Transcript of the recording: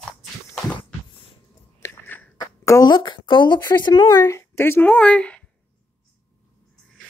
Go look for some more. There's more.